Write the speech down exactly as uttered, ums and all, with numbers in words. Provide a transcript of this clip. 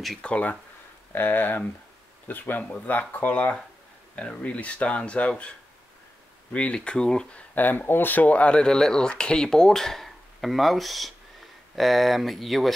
Colour. Um, just went with that colour and it really stands out. Really cool. Um, also added a little keyboard, a mouse, um, U S.